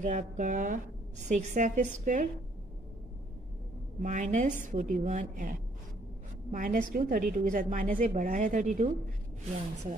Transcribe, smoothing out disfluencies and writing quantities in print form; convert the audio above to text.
आपका 6f square minus 41f, minus क्यों, 32 के साथ माइनस से बड़ा है 32, ये आंसर।